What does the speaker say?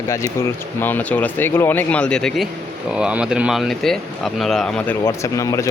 গাজীপুর মাওনা চৌরাস্তা, এগুলো অনেক মাল দিয়ে থাকি। তো আমাদের মাল নিতে আপনারা আমাদের হোয়াটসঅ্যাপ নাম্বারে।